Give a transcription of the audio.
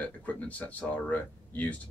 equipment sets are used.